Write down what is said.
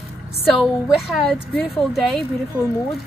So we had beautiful day, beautiful mood.